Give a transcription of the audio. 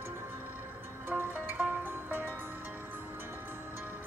(no speech)